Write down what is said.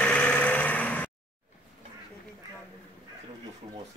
Te rog eu frumos.